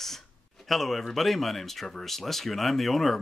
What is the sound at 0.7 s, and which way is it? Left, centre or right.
Speech, centre.